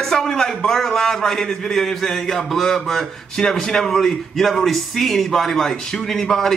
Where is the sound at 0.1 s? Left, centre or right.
Centre.